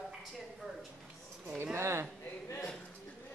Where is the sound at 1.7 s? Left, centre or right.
Right.